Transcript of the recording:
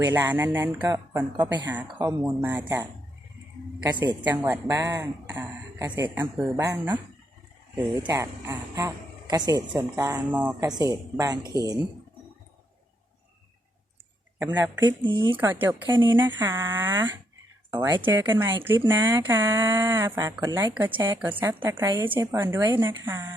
เวลานั้นๆก็คนก็ไปหาข้อมูลมาจาก เกษตรจังหวัดบ้าง เกษตรอำเภอบ้างเนาะ หรือจากภาคเกษตรส่วนกลางมเกษตรบางเขน สำหรับคลิปนี้ขอจบแค่นี้นะคะ เอาไว้เจอกันใหม่คลิปหน้าค่ะ ฝากกดไลค์กดแชร์กด subscribe ให้เชฟพรด้วยนะคะ